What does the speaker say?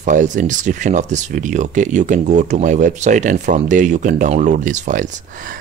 Files in description of this video. Okay, you can go to my website and from there you can download these files.